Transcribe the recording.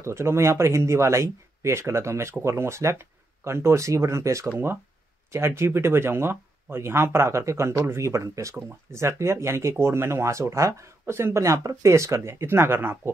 तो चलो मैं यहाँ पर हिंदी वाला ही पेस्ट कर लेता हूँ। मैं इसको कर लूँगा select, Ctrl C button paste करूँगा, ChatGPT पे जाऊँगा और यहाँ पर आकर के Ctrl V button press करूँगा। Is that clear? यानी कि कोड मैंने वहाँ से उठाया और सिंपल यहाँ पर पेस्ट कर दिया। इतना करना आपको।